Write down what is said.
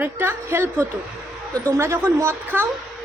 অনেকটা হেল্প হতো। তো তোমরা যখন মদ খাও।